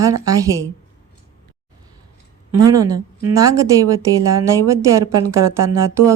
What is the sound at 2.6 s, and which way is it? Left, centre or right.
Speech, centre.